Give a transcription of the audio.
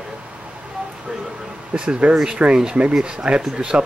This is very strange. Maybe I have to do something.